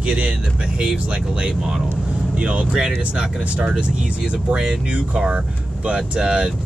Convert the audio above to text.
Get in that behaves like a late model. You know, granted, it's not going to start as easy as a brand new car, but